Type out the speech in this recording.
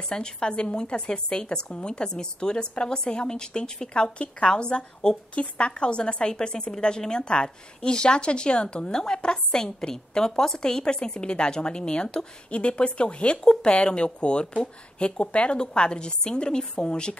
Interessante fazer muitas receitas com muitas misturas para você realmente identificar o que causa ou o que está causando essa hipersensibilidade alimentar. E já te adianto, não é para sempre. Então eu posso ter hipersensibilidade a um alimento e depois que eu recupero o meu corpo, recupero do quadro de síndrome fúngica,